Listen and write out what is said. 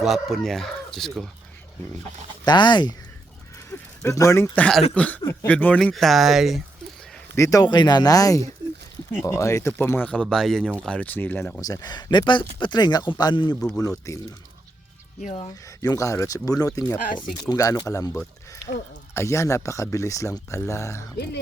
Gwapo niya. Diyos ko. Tay! Good morning, Tay. Good morning, Tay. Dito ako kay nanay. Oo, ito po mga kababayan yung carrots nila na kung saan. Nay, patry nga kung paano nyo bubunutin. Yung? Yung carrots, bunutin niya po. Sige. Kung gaano kalambot. Oo. Ayan, napakabilis lang pala.